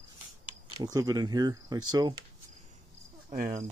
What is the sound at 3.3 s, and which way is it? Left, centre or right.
Cricket, right.